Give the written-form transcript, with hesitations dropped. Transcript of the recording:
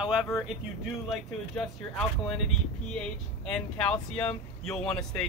However, if you do like to adjust your alkalinity, pH, and calcium, you'll want to stay